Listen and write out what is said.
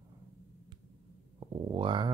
Wow.